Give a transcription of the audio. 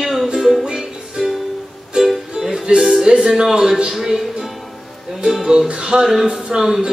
You for weeks. And if this isn't all a dream, then we'll cut him from.